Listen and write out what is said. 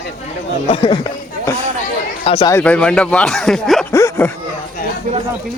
આ સાહિલભાઈ મંડપ વાળા.